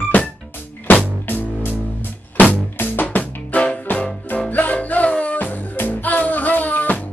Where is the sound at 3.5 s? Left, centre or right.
Left.